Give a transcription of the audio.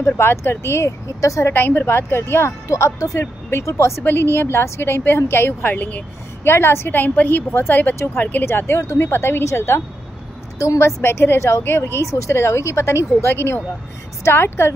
बर्बाद कर दिए, इतना सारा टाइम बर्बाद कर दिया, तो अब तो फिर बिल्कुल पॉसिबल ही नहीं है। अब लास्ट के टाइम पे हम क्या ही उखाड़ लेंगे यार। लास्ट के टाइम पर ही बहुत सारे बच्चे उखाड़ के ले जाते हैं और तुम्हें पता भी नहीं चलता। तुम बस बैठे रह जाओगे और यही सोचते रह जाओगे कि पता नहीं होगा कि नहीं होगा। स्टार्ट कर।